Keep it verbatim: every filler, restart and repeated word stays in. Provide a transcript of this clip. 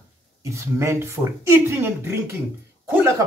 It's meant for eating and drinking. Kula.